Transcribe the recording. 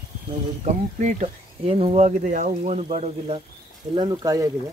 ನೋಡ್ಬೋದು, ಕಂಪ್ಲೀಟ್ ಏನು ಹೂವಾಗಿದೆ, ಯಾವ ಹೂವನ್ನು ಬಾಡೋಗಿಲ್ಲ, ಎಲ್ಲನೂ ಕಾಯಾಗಿದೆ.